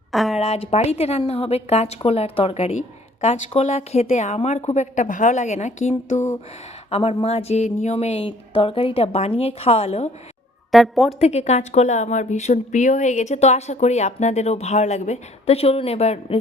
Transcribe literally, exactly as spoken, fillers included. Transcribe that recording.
আর আজ বাড়িতে রান্না হবে কাঁচকলার তরকারি। কাঁচকলা খেতে আমার খুব একটা ভালো লাগে না, কিন্তু আমার মা যে নিয়মে এই তরকারিটা বানিয়ে খাওয়ালো, তারপর থেকে কাঁচকলা আমার ভীষণ প্রিয় হয়ে গেছে। তো আশা করি আপনাদেরও ভালো লাগবে। তো চলুন এবার।